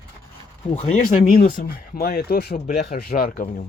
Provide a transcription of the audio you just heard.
Фу, конечно, мінусом має то, що, бляха, жарко в ньому.